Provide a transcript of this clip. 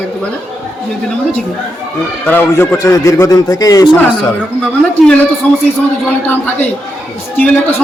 লাগতে পারে, 2 দিনের মধ্যে ঠিক হয়ে যাবে। তারা অভিযোগ করছে যে দীর্ঘদিন থেকে এই সমস্যা। না, না, এরকম ব্যাপার না। টিউবওয়েলে তো সমস্যা, এই সমস্ত জলের টান থাকেই। টিউবওয়েলে একটা।